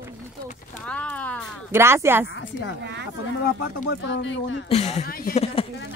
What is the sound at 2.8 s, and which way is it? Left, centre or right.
Speech, right.